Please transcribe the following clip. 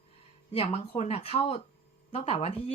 อย่างบางคนน่ะเข้าตั้งแต่วันที่